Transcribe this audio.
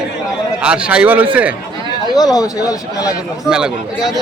আর সাইওয়াল হয়েছে? সাইওয়াল হবে, সাইওয়াল মেলা গরু আছে। মেলা গরু। এটা।